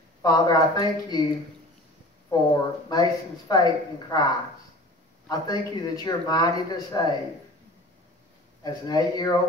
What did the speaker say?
Father, I thank you for Mason's faith in Christ. I thank you that you're mighty to save. As an 8-year-old